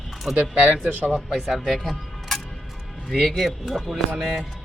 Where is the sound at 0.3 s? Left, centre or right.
Right.